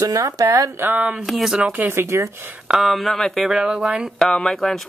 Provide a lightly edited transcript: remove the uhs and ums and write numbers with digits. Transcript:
So not bad. He is an okay figure. Not my favorite out of the line. Michelangelo.